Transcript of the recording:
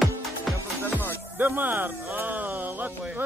I'm from Denmark. Denmark. Oh,